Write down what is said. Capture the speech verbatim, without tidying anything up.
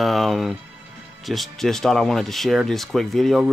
Um, just, just thought I wanted to share this quick video.